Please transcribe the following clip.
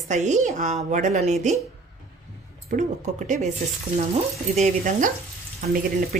ఆ వడలు అనేది. ఇప్పుడు ఒక్కొక్కటే వేసేసుకుందాము. ఇదే విధంగా ఆ మిగిలిన